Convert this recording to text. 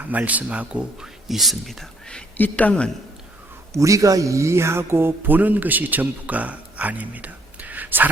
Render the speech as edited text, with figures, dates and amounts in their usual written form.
말씀하고 있습니다. 이 땅은 우리가 이해하고 보는 것이 전부가 아닙니다.